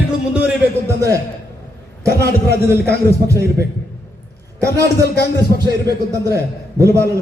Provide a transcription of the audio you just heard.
ಮುಂದುವರಿಬೇಕು ಅಂತಂದ್ರೆ ಕರ್ನಾಟಕ ರಾಜ್ಯದಲ್ಲಿ ಕಾಂಗ್ರೆಸ್ ಪಕ್ಷ ಇರಬೇಕು. ಕರ್ನಾಟಕದಲ್ಲಿ ಕಾಂಗ್ರೆಸ್ ಪಕ್ಷ ಇರಬೇಕು ಅಂತಂದ್ರೆ ಮುಳಬಾಗಿಲು.